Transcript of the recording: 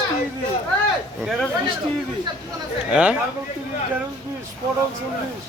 ঢেঁড়স 20 টাকা। হ্যাঁ। 30, ঢেঁড়স 20, পটল 40।